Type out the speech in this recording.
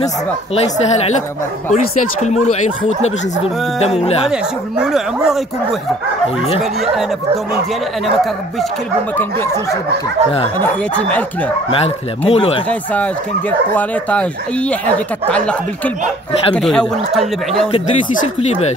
الله يسهل عليك. ورسالتك المولوعين خوتنا باش نزيدوا قدام ولا. المولوع، شوف المولوع عمره غيكون بوحده. بالنسبة لي أنا في ال domaine ديالي أنا ما كنربيش كلب وما كنبيعش ونشرب الكلب. أنا حياتي مع الكلاب. مع الكلاب مولوع. كندير dressage، كندير toilettage، اي حاجة كتعلق بالكلب الحمد لله. كنحاول نقلب عليها. كدريسي شي الكليبات.